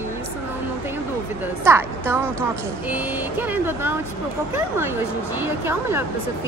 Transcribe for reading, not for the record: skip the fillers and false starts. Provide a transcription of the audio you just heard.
Isso não tenho dúvidas. Tá, então ok. E querendo ou não, tipo, qualquer mãe hoje em dia quer o melhor para seu filho.